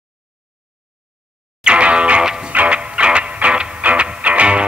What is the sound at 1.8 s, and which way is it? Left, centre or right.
Music, right.